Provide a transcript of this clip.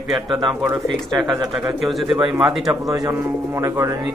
পেয়ারটার দাম পড়বে ফিক্সড 1000 টাকা। কেউ যদি ভাই মাদিটা প্রয়োজন মনে করে।